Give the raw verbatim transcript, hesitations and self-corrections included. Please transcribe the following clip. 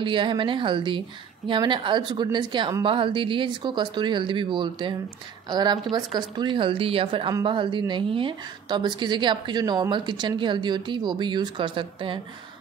लिया है मैंने हल्दी। यहाँ मैंने अल्प्स गुडनेस की अम्बा हल्दी ली है, जिसको कस्तूरी हल्दी भी बोलते हैं। अगर आपके पास कस्तूरी हल्दी या फिर अम्बा हल्दी नहीं है तो आप इसकी जगह आपकी जो नॉर्मल किचन की हल्दी होती है वो भी यूज़ कर सकते हैं।